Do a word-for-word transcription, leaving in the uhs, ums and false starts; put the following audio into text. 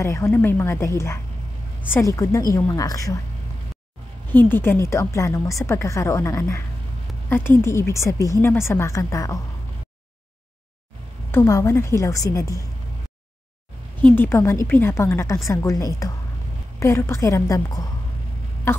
Pareho na may mga dahilan sa likod ng iyong mga aksyon. Hindi ganito ang plano mo sa pagkakaroon ng anak. At hindi ibig sabihin na masama kang tao. Tumawa ng hilaw si Nadine. Hindi pa man ipinapanganak ang sanggol na ito, pero pakiramdam ko, ako